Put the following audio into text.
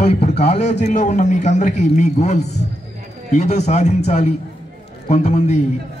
ఇప్పుడు కాలేజీలో ఉన్న మీకు అందరికీ మీ గోల్స్ ఏదో సాధించాలి. కొంతమంది.